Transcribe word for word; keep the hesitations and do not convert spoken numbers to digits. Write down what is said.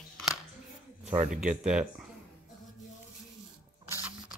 It's hard to get that.